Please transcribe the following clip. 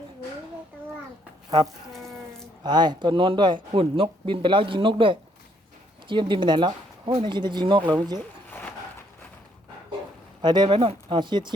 ครับ ไปต้นโน้นด้วยหุ่นนกบินไปแล้วยิงนกด้วย เมื่อกี้มันบินไปไหนแล้วโอ้ยนายคิดจะยิงนกเหรอเมื่อกี้ ไปเดินไปโน่นเอาชี้